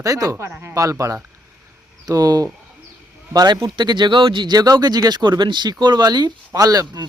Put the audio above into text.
তাই তো? পালপাড়া, হ্যাঁ। পালপাড়া। তো বারুইপুর থেকে যে কাউকে জিজ্ঞেস করবেন শিকড়বাড়ি।